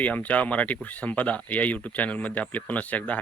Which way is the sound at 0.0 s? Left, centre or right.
Centre.